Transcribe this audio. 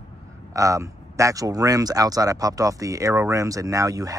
The actual rims outside, I popped off the aero rims, and now you